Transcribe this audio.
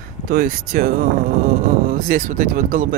То есть здесь вот эти вот голубые.